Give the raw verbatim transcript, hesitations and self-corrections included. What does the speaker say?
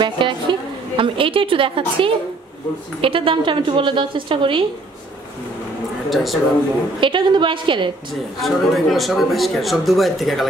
ব্যাকে রাখি, আমি এইটা একটু দেখাচ্ছি। এটার দামটা আমি একটু বলে দেওয়ার চেষ্টা করি। এটা কিন্তু বাইশ ক্যারেট। সবই এগুলো সবই বাইশ ক্যারেট, সব দুবাই থেকে।